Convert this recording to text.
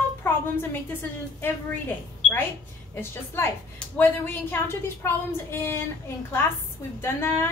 Problems and make decisions every day, right? It's just life. Whether we encounter these problems in class, we've done that.